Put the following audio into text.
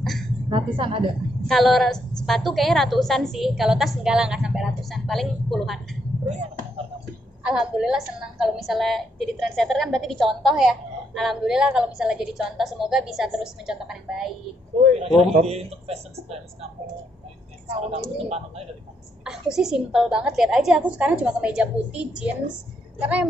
Ratusan ada? Kalau sepatu kayaknya ratusan sih, kalau tas enggak lah, nggak sampai ratusan, paling puluhan. Alhamdulillah senang kalau misalnya jadi trendsetter kan berarti dicontoh ya. Alhamdulillah kalau misalnya jadi contoh, semoga bisa terus mencontohkan yang baik. Kira-kira ide untuk fashion stylist kamu, kamu itu panutannya dari mana sih? Aku sih simple banget, lihat aja aku sekarang cuma kemeja putih, jeans, karena.